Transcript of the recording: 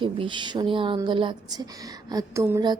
ভীষণই আনন্দ লাগছে। আর তোমরা।